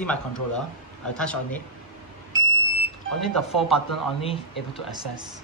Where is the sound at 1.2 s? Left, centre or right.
Centre.